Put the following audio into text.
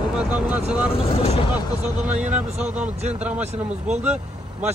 Hurmatli obunachilarimiz, Qo'shiq avtosavdodan yana bir savdomiz Gentra mashinamiz bo'ldi.